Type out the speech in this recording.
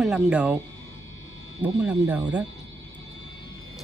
45 độ, 45 độ đó.